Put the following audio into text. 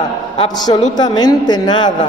absolutamente nada.